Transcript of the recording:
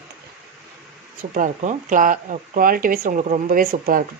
சூப்பராக இருக்கும். Quality wise உங்களுக்கு ரொம்பவே சூப்பராக இருக்கும்.